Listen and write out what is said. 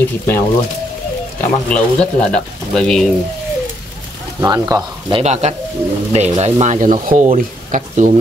Thịt mèo luôn. Các bác nấu rất là đậm bởi vì nó ăn cỏ. Đấy, ba cắt để đấy mai cho nó khô đi, cắt từ hôm.